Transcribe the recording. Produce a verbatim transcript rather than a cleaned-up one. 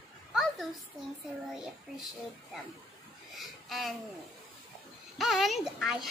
All those things, I really appreciate them. And and I